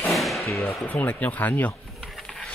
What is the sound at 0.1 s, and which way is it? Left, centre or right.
Whip, centre.